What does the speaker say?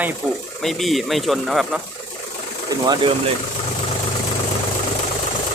ไม่ผุไม่บี้ไม่ชนนะครับเนาะ เป็นหัวเดิมเลย